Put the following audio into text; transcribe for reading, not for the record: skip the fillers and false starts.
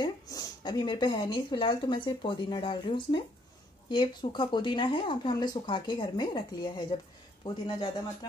अभी मेरे पे है नहीं फ़िलहाल, तो मैं सिर्फ पुदीना डाल रही हूँ उसमें। ये सूखा पुदीना है, अब हमने सुखा के घर में रख लिया है। जब पुदीना ज़्यादा मात्रा।